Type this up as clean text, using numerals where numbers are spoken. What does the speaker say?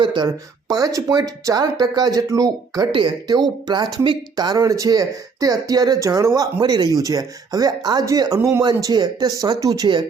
વાવેતર 5.4% જેટલું ઘટે તેવું પ્રાથમિક તારણ છે તે અત્યારે જાણવા મળી રહ્યું છે. હવે આ જે અનુમાન છે તે સાચું છે.